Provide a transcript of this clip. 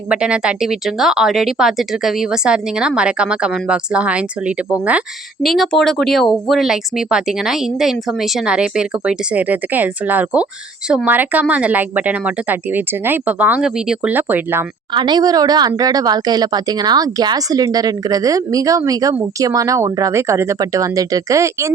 பட்டனை தட்டி விட்டுருங்க. ஆல்ரெடி பார்த்துட்டு இருக்க வியூவர்ஸாக இருந்தீங்கன்னா மறக்காமல் கமெண்ட் பாக்ஸில் ஹாய்ன்னு சொல்லிட்டு போங்க. நீங்கள் போடக்கூடிய ஒவ்வொரு லைக்ஸுமே பார்த்தீங்கன்னா இந்த இன்ஃபர்மேஷன் நிறைய பேருக்கு போயிட்டு சேர்றதுக்கு ஹெல்ப்ஃபுல்லாக இருக்கும். ஸோ மறக்காமல் அந்த லைக் பட்டனை மட்டும் தட்டி விட்டுருங்க. இப்போ வாங்க வீடியோக்குள்ளே போயிடலாம். அனைவரோட அன்றாட வாழ்க்கையில் பார்த்தீங்கன்னா கேஸ் சிலிண்டருங்கிறது மிக மிக முக்கியமான ஒன்றாகவே கருதப்பட்டு வந்துட்டு இருக்கு.